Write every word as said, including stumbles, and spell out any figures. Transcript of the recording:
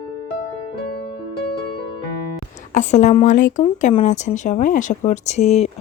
আসসালামু আলাইকুম, কেমন আছেন সবাই? আশা করছি।